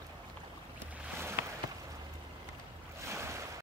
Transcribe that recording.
(no speech)